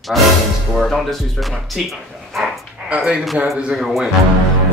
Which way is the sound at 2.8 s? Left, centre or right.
Centre.